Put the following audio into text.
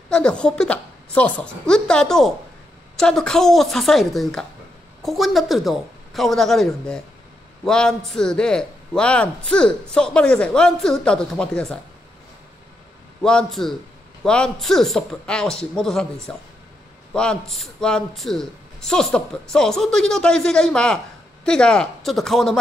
なんで、ほっぺた。そうそうそう。打った後、ちゃんと顔を支えるというか、ここになってると顔流れるんで、ワン、ツーで、ワン、ツー、そう、待ってください。ワン、ツー打った後止まってください。ワン、ツー、ワン、ツー、ストップ。あ、惜しい。戻さんでいいですよ。ワン、ツー、ワン、ツー、そう、ストップ。そう、その時の体勢が今、手がちょっと顔の前。